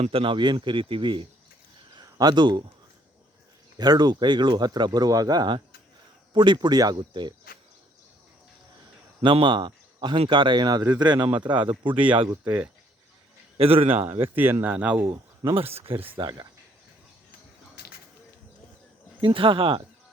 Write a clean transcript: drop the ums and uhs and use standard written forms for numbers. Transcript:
ಅಂತ ನಾವು ಏನು ಕರಿತೀವಿ, ಅದು ಎರಡು ಕೈಗಳು ಹತ್ತಿರ ಬರುವಾಗ ಪುಡಿ ಪುಡಿಯಾಗುತ್ತೆ. ನಮ್ಮ ಅಹಂಕಾರ ಏನಾದರೂ ಇದ್ದರೆ ನಮ್ಮ ಹತ್ರ ಅದು ಪುಡಿಯಾಗುತ್ತೆ, ಎದುರಿನ ವ್ಯಕ್ತಿಯನ್ನು ನಾವು ನಮಸ್ಕರಿಸಿದಾಗ. ಇಂತಹ.